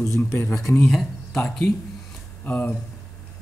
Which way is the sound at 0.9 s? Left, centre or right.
Centre.